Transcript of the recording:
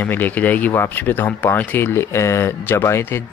हमें लेके जाएगी। वापसी पे तो हम 5 थे जब आए थे।